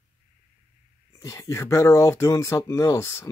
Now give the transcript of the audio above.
You're better off doing something else.